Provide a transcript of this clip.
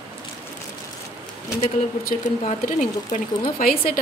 எந்த கலர் பிடிச்சிருக்குன்னு பார்த்துட்டு நீங்கள் புக் பண்ணிக்கோங்க. 5 செட்.